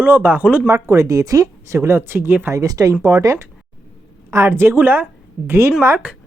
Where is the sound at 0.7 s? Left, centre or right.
Right.